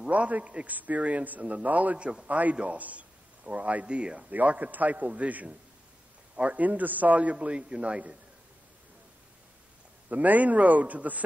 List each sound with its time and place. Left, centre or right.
0.1 s a man's voice: right
2.0 s speech: right
2.2 s a man's voice: right
4.5 s a man's voice: right
10.0 s a man's voice: right